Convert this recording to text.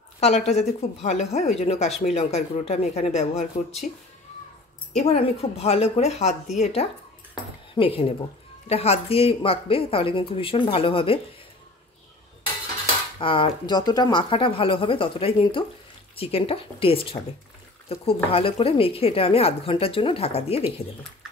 কালারটা যাতে খুব ভালো হয় ওই জন্য কাশ্মীরি লঙ্কার গুঁড়োটা আমি এখানে ব্যবহার করছি। এবার আমি খুব ভালো করে হাত দিয়ে এটা মেখে নেব। এটা হাত দিয়েই মাখবে, তাহলে কিন্তু ভীষণ ভালো হবে। আর যতটা মাখাটা ভালো হবে ততটাই কিন্তু চিকেনটা টেস্ট হবে। তো খুব ভালো করে মেখে এটা আমি আধ ঘন্টার জন্য ঢাকা দিয়ে রেখে দেবো।